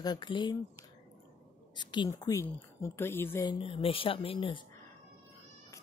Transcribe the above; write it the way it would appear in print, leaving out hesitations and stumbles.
Akan claim skin Queen untuk event Mashup Madness.